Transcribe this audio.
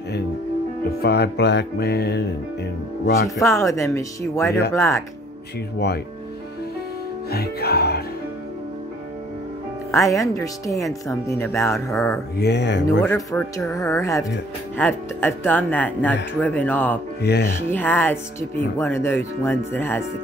And the five black men and Rock. She followed them. Is she white or black? She's white. Thank God. I understand something about her. Yeah. In order for her have done that, not driven off, she has to be one of those ones that has the